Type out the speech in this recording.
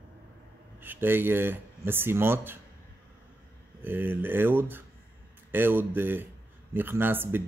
שתי משימות לאהוד. אהוד נכנס.